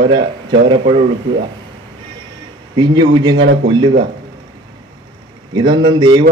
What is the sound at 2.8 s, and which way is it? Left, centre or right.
Speech, centre.